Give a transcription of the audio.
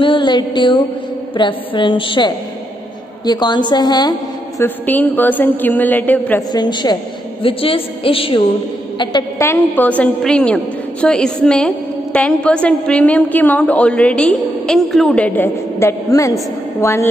Cumulative preference share. ये कौन से हैं? 15% cumulative preference share which is issued at a 10% premium. So इसमें 10% premium की amount already included है. That means 1.